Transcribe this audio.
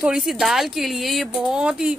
थोड़ी सी दाल के लिए ये बहुत ही।